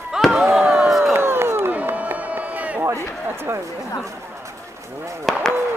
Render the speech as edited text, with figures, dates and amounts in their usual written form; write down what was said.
終わり？あ、違うよね。